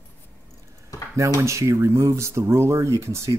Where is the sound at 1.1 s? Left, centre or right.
Right.